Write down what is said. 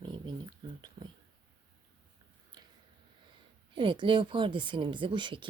Beni unutmayın. Evet, leopar desenimizi bu şekilde.